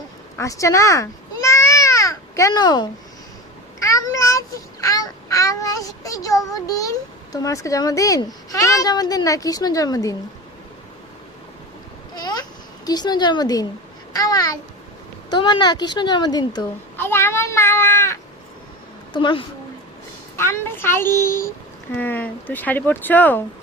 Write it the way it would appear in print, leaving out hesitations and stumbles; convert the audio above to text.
আসছে না? না। কেন? আমরা আজকে জন্মদিন। তোমার আজকে জন্মদিন? তোমার জন্মদিন না, কৃষ্ণ জন্মদিন। হ্যাঁ? কৃষ্ণ জন্মদিন। আমার। তোমার না, কৃষ্ণ জন্মদিন তো। এই আমার মালা। তোমার। আমার শাড়ি। হ্যাঁ, তুই শাড়ি পরছো?